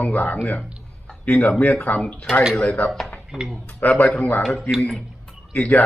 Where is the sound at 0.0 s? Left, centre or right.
Left.